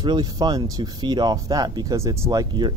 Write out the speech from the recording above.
Really fun to feed off that because it's like you're